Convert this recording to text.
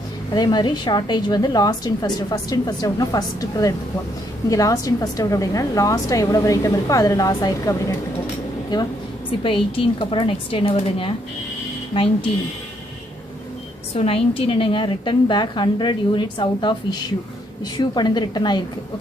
அதே மாதிரி ஷார்ட்டேஜ் வந்து last in first, first in first அவுட்னா first இருக்கிறத எடுத்துக்குவோம். இங்கே last in first out அப்படின்னா லாஸ்ட்டாக எவ்வளோ ஐட்டம் இருக்கோ அதில் லாஸ் ஆயிருக்கு அப்படின்னு எடுத்துக்குவோம். ஓகேவா? ஸோ இப்போ 18க்கு அப்புறம் நெக்ஸ்ட் என்ன வருதுங்க? 19. ஸோ 19 என்னங்க? Return back 100 units out of issue. Issue பண்ணது ரிட்டன் ஆயிருக்கு.